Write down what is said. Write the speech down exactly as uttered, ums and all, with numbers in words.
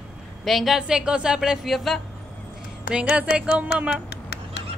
Véngase, cosa preciosa. Véngase con mamá.